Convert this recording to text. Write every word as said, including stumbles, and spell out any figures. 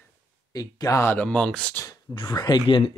A god amongst dragon.